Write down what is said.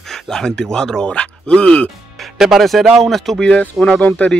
Las 24 horas. Te parecerá una estupidez, una tontería.